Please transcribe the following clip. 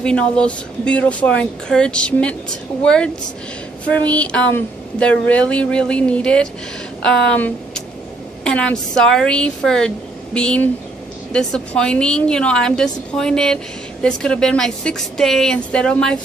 All those beautiful encouragement words for me. They're really, really needed. And I'm sorry for being disappointing. You know, I'm disappointed. This could have been my sixth day instead of my